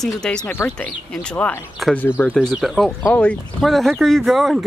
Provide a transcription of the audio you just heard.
Single day is my birthday in July. Because your birthday's at the... Oh, Ollie, where the heck are you going?